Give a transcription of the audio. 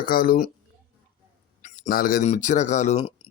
రకాలు, 4-5 మిర్చి రకాలు.